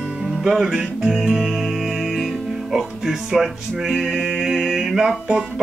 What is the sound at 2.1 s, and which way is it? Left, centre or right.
Music, centre.